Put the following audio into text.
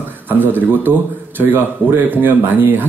감사드리고 또 저희가 올해 공연 많이